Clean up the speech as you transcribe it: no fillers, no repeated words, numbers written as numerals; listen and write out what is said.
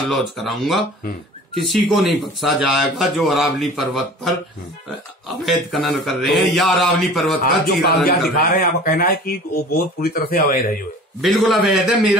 Launch कराऊंगा। किसी को नहीं बख्शा जाएगा जो अरावली पर्वत पर अवैध खनन कर रहे हैं या अरावली पर्वत का जो कागजात दिखा रहे हैं, आपका कहना है कि वो बहुत पूरी तरह से अवैध है, जो है बिल्कुल अवैध है। मेरा।